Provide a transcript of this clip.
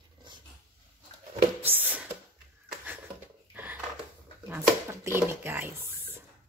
Ups. Nah, seperti ini guys.